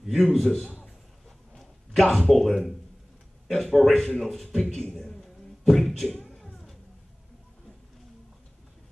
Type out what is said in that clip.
Uses gospel and inspirational speaking and preaching.